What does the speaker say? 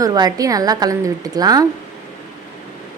ஒரு வாட்டி நல்லா கலந்து விட்டுக்கலாம்.